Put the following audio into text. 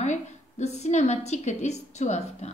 The cinema ticket is £12.